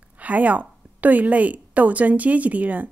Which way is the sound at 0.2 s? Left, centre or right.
Right.